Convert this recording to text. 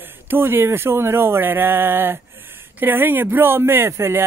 To divisjoner over dere. Dere henger bra med, føler jeg.